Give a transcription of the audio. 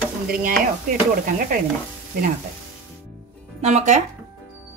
മുന്തിരിങ്ങായോ ഒക്കെ ഇട്ട് കൊടുക്കാം കേട്ടോ ഇതിനകത്ത്. നമുക്ക്.